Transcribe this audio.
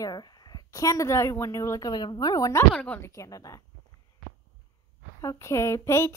Canada, when you're like, we're not gonna go to Canada. Okay, pay.